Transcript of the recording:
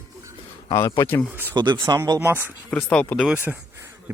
Але потім сходив сам в Алмаз, в Кристал, подивився. І